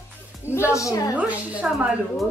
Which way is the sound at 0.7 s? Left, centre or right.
Left.